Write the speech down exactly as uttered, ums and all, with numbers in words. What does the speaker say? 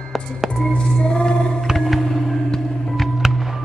To disagree.